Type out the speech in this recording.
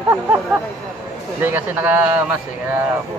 Hindi kasi naka-mask eh, kaya.